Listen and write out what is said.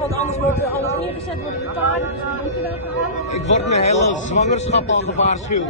Want anders wordt alles ingezet, worden de paarden, dus we moeten wel gaan. Ik word mijn hele zwangerschap al gewaarschuwd.